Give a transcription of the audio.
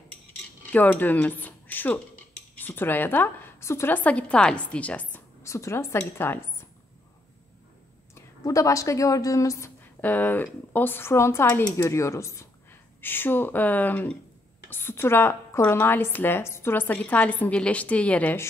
Gördüğümüz şu suturaya da sutura sagittalis diyeceğiz. Sutura sagittalis. Burada başka gördüğümüz os frontale'yi görüyoruz. Şu sutura coronalis ile sutura sagittalis'in birleştiği yere